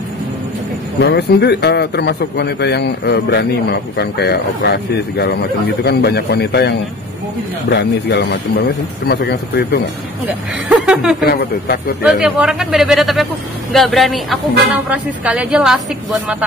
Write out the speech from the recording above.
Mbak Mei sendiri termasuk wanita yang berani melakukan kayak operasi segala macam gitu kan, banyak wanita yang berani segala macam. Mbak Mei termasuk yang seperti itu nggak? Enggak. Kenapa tuh? Takut ya? Tiap orang kan beda-beda, tapi aku nggak berani. Aku pernah operasi sekali aja lasik buat mata.